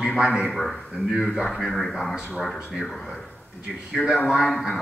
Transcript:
Be My Neighbor, the new documentary about Mr. Rogers' Neighborhood. Did you hear that line? I know.